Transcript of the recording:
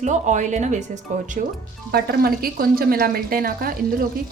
Oil అయినా వేసేసుకోవచ్చు. Butter మనకి కొంచెం ఇలా మెల్ట్ అయినాక ఇందులోకి